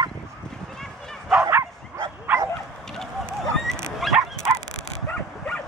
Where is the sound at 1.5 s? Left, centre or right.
Right.